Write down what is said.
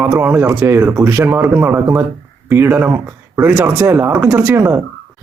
മാത്രമാണ് ചർച്ചയായി വരുന്നത്. പുരുഷന്മാർക്ക് നടക്കുന്ന പീഡനം ഇവിടെ ഒരു ചർച്ചയല്ല, ആർക്കും ചർച്ച ചെയ്യണ്ട.